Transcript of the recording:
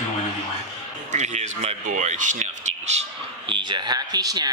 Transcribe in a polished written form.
Here's my boy, Snufflings. He's a happy.